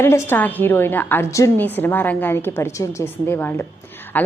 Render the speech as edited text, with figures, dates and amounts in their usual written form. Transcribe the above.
Kannada star hero అయిన అర్జున్ని cinema రంగానికి పరిచయం చేసిందే వాళ్ళు.